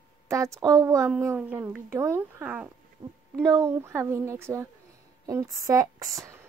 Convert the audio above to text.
That's all what I'm really going to be doing. I don't know having extra insects.